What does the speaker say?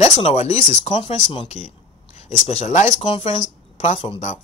Next on our list is ConferenceMonkey, a specialized conference platform that